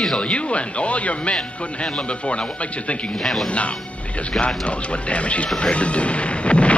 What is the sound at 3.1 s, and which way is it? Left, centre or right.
Speech, centre.